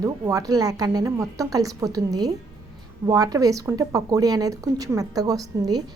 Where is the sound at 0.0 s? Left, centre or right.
Centre.